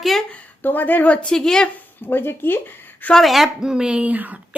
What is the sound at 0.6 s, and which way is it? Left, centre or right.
Speech, left.